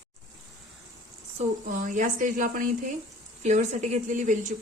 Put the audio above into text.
So या स्टेजला आपण इथे फ्लेवरसाठी घेतलेली वेलची.